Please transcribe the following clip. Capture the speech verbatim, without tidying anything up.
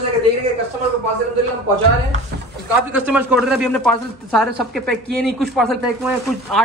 देख रहे हैं कस्टमर को पार्सल हम पहुंचा रहे हैं। काफी कस्टमर्स को ऑर्डर है। अभी हमने पार्सल सारे सबके पैक किए नहीं, कुछ पार्सल पैक हुए हैं, कुछ।